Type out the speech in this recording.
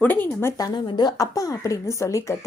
உடனே நம்ம தனா வந்து அப்பா அப்படின்னு சொல்லி கத்து.